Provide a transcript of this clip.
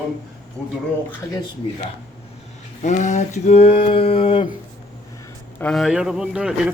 보도록 하겠습니다. 지금 여러분들.